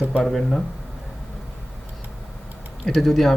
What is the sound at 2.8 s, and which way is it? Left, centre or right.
Speech, centre.